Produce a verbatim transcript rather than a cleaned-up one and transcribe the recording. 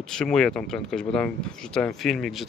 Utrzymuje tą prędkość, bo tam wrzucałem filmik, gdzie